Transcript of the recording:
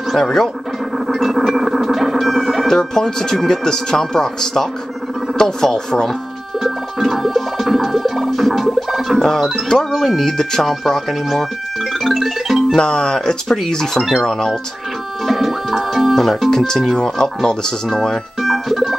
There we go. There are points that you can get this Chomp Rock stuck. Don't fall for them. Do I really need the Chomp Rock anymore? Nah, it's pretty easy from here on out. I'm gonna continue on. Oh, no, this isn't the way.